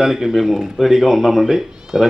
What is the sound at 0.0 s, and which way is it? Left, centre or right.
Speech, centre.